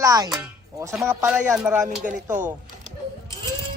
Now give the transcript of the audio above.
O, sa mga palayan, maraming ganito.